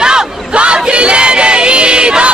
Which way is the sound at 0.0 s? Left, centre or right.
Right.